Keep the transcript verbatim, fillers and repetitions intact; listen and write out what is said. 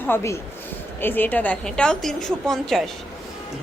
হবেই। এই যে এটা দেখেন, এটাও তিনশো পঞ্চাশ।